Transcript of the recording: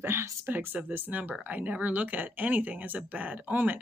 aspects of this number. I never look at anything as a bad omen.